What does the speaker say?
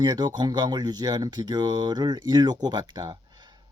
건강을 유지하는 비결을 일로 꼽았다.